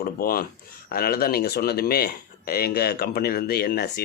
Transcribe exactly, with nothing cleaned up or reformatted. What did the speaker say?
கொடுப்போம். அதனால தான் நீங்கள் சொன்னதுமே எங்கள் கம்பெனிலேருந்து என்ன.